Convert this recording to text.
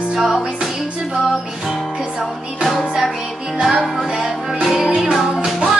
Always seem to bore me, 'cause only those I really love will ever really know me.